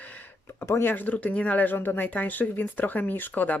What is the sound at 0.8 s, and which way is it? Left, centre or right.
Speech, left.